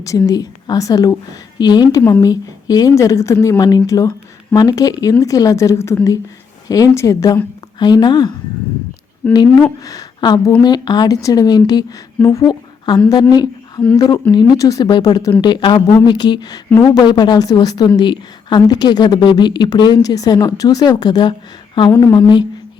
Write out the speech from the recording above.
వచ్చింది. అసలు ఏంటి మమ్మీ, ఏం జరుగుతుంది మన ఇంట్లో? మనకే ఎందుకు ఇలా జరుగుతుంది? ఏం చేద్దాం? అయినా నిన్ను ఆ భూమి ఆడించడం ఏంటి? నువ్వు అందరూ నిన్ను చూసి భయపడుతుంటే ఆ భూమికి నువ్వు భయపడాల్సి వస్తుంది. అందుకే కదా బేబీ ఇప్పుడు ఏం చేశానో చూసావు కదా. అవును మమ్మీ.